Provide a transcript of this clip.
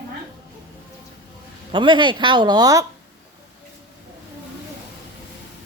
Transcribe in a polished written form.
เขาไม่ให้เข้าหรอก